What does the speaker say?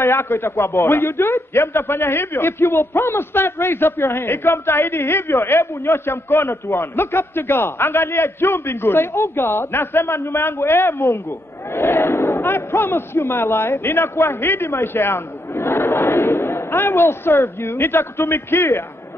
Yako itakuwa bora. Will you do it? Je, mtafanya hivyo? If you will promise that, raise up your hand. Ikiwa mtaahidi hivyo, hebu nyosha mkono tuone. Look up to God. Angalia juu mbinguni. Say, "Oh God, Nasema nyuma yangu, ee Mungu, I promise you my life. Ninakuahidi maisha yangu, I will serve you. Nitakutumikia.